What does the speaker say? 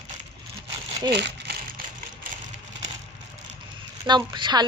এই না।